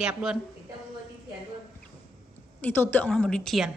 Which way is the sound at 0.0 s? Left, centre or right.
Centre.